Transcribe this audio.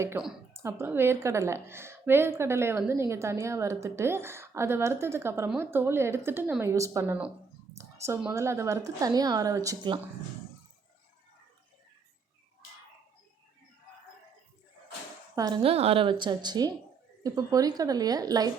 கிடைக்கும். அப்புறம் வேர்க்கடலையை வந்து நீங்கள் தனியாக வறுத்துட்டு அதை வறுத்ததுக்கப்புறமா தோல் எடுத்துகிட்டு நம்ம யூஸ் பண்ணணும். ஸோ முதல்ல அதை வறுத்து தனியாக ஆற வச்சுக்கலாம். பாருங்கள், ஆற வச்சாச்சு. இப்போ பொரிக்கடலையை லைட்.